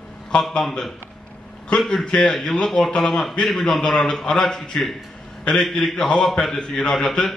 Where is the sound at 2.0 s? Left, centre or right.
Centre.